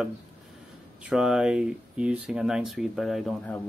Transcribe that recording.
Try using a 9-speed, but I don't have